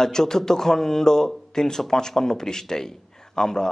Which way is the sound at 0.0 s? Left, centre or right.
Centre.